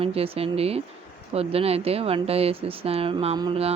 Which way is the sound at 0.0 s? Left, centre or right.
Right.